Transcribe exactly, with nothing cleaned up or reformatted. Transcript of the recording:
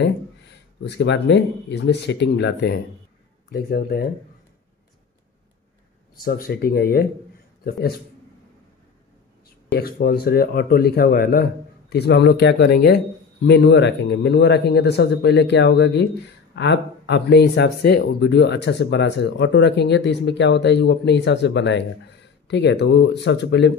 उसके बाद में इसमें सेटिंग मिलाते हैं। देख सकते हैं सब सेटिंग है ये। तो एस एक्सपॉन्सर ऑटो लिखा हुआ है ना, तो इसमें हम लोग क्या करेंगे, मेनुअल रखेंगे। मेनुअल रखेंगे तो सबसे पहले क्या होगा कि आप अपने हिसाब से वो वीडियो अच्छा से बना सकते। ऑटो रखेंगे तो इसमें क्या होता है, वो अपने हिसाब से बनाएगा, ठीक है। तो वो सबसे पहले।